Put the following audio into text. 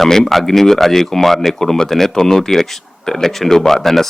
അഗ്നിവീർ അജയ്കുമാറിന്റെ കുടുംബത്തിന് 90 ലക്ഷം രൂപ.